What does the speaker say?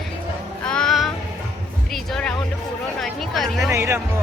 ત્રીજો રાઉન્ડ પૂરો નહીં કર્યો. નહીં રમવો.